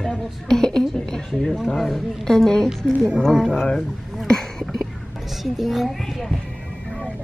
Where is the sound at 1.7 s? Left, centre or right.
Centre.